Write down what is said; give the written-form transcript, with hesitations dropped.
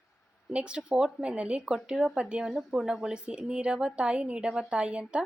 Next fourth ಮೇನಲ್ಲಿ ಕೊಟ್ಟಿರುವ ಪದ್ಯವನ್ನು ಪೂರ್ಣಗೊಳಿಸಿ. ನೀರವ ತಾಯಿ ನೀಡವ ತಾಯಿ ಅಂತ.